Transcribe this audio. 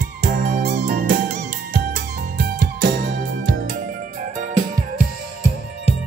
(no speech)